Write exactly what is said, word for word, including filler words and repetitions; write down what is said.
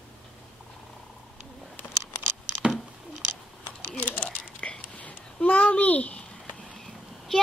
Mommy.